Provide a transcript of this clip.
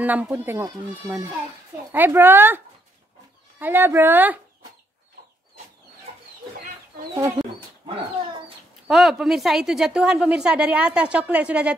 Enam pun tengok macam mana. Hai bro. Halo bro. Mana? Oh pemirsa, itu jatuhan pemirsa dari atas, coklat sudah jatuh.